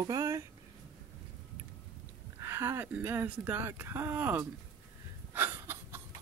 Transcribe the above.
Okay? Hotmess.com.